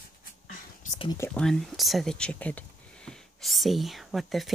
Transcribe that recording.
I'm just going to get one so that you could see what the